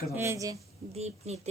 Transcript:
এই যে দীপ নিতে।